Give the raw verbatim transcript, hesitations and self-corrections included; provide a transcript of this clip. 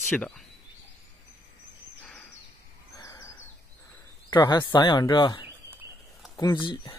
气的。这儿还散养着公鸡。